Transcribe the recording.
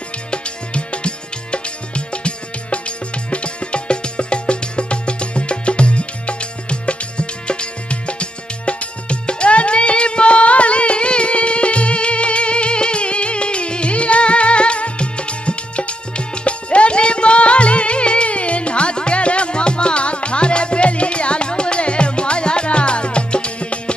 Any बोली, any बोली नाके रे मामा थारे भेळी हालूं रे माया रा लोभी।